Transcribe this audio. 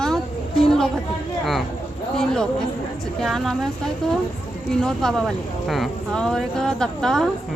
तीन लोग थे। तीन लोग, क्या नाम है उसका, तो विनोद बाबा वाले और एक दत्ता।